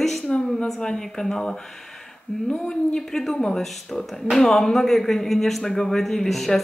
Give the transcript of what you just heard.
Названии канала. Ну, не придумалось что-то. Ну, а многие, конечно, говорили сейчас.